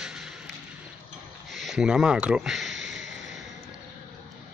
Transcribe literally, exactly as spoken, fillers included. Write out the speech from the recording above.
Una macro.